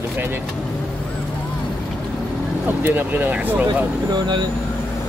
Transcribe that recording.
عليك. بدينا بغينا نعصروها.